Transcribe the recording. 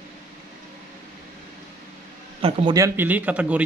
Nah, kemudian pilih kategori.